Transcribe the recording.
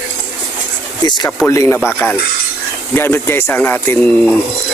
Scaffolding na bakal. Gamit guys ang ating